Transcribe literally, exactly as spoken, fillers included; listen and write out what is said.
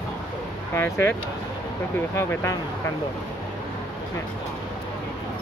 ไฟล์เซต ก็คือเข้าไปตั้งกันบท เนี่ย